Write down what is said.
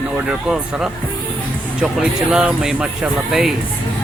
In-order ko, sarap. Chocolate sila, may matcha latte.